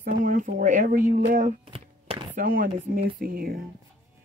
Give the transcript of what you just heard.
Someone from wherever you left, someone is missing you.